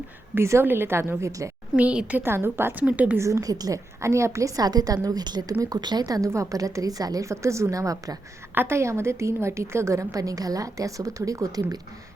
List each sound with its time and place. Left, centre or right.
0.3 s a woman's voice: right
1.7 s a woman's voice: centre
2.2 s a woman's voice: right
3.2 s a woman's voice: right
7.3 s a woman's voice: right
8.5 s a woman's voice: right